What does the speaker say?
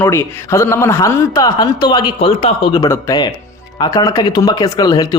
ನೋಡಿ, ಅದು ನಮ್ಮನ್ನು ಹಂತ ಹಂತವಾಗಿ ಕೊಲ್ತಾ ಹೋಗಿಬಿಡುತ್ತೆ. ಆ ಕಾರಣಕ್ಕಾಗಿ ತುಂಬಾ ಕೇಸ್ಗಳಲ್ಲಿ ಹೇಳ್ತೀವಿ.